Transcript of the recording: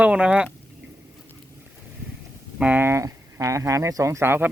นะฮะ มาหาอาหารให้สองสาวครับ